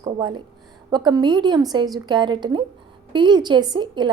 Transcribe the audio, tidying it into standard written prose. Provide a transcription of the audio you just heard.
ఒక medium size క్యారెట్ని peel చేసి ఇలా.